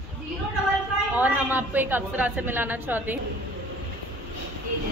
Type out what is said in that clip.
और हम आपको एक अप्सरा से मिलाना चाहते हैं।